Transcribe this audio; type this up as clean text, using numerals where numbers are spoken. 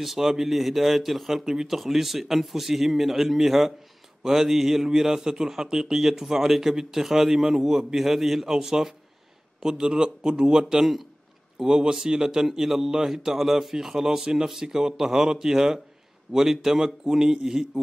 Intisaabi li hidaayati alxalqi bi taxliisi anfusihim min ilmiha, wa hadihi hiya alwirathatu alxaqiqiyatu, fa alayka bi ittixaadi man huwa bi hadihi al awsaaf qudwatan wa wasilatan ila Allahi taala fi xalaasi nafsika wa taharatiha wa li tamakkuni.